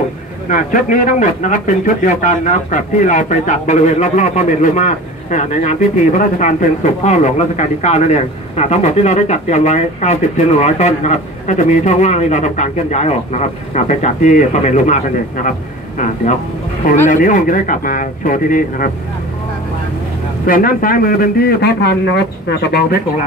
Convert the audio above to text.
นะชุดนี้ทั้งหมดนะครับเป็นชุดเดียวกันนะครับกับที่เราไปจัดบริเวณรอบๆพระเมรุมาศในงานพิธีพระราชทานเพลิงศพพ่อหลวงรัชกาลที่ 9 นั่นเองทั้งหมดที่เราได้จัดเตรียมไว้ 90-100 ต้นนะครับก็จะมีช่องว่างที่เราทำการเคลื่อนย้ายออกนะครับไปจัดที่พระเมรุมาศนั่นเองนะครับเดี๋ยวคนเร็วนี้คงจะได้กลับมาโชว์ที่นี่นะครับ ส่วนด้านซ้ายมือเป็นที่เพาะพันธุ์นะครับกระบองเพชรของเรา